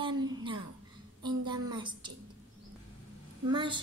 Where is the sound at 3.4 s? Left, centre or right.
Centre.